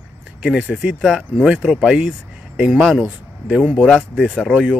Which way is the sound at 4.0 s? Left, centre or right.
Centre.